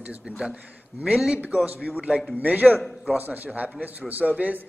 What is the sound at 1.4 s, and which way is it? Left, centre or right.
A man's voice, right.